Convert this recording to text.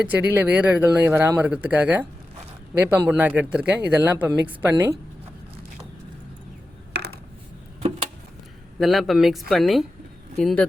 செடியில் வேரழுகல் நோய் வராமல் இருக்கிறதுக்காக வேப்பம் புண்ணாக்கு எடுத்திருக்கேன். இதெல்லாம் இப்போ மிக்ஸ் பண்ணி இந்த